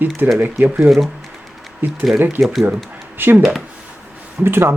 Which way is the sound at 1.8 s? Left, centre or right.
Right.